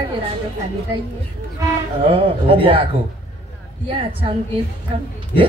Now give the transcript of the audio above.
Andũ kanitha-inĩ. Ũthiaga kũ? Thiaga Town Gate, Town Gate.